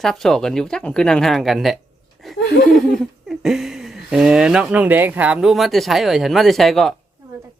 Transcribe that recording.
ซับโศกกันอยู่จักคือนั่งห่างกันแท้ เออน้องแดงถามดูมาแต่ไสว่าฉันมาแต่ไสก็ มาแต่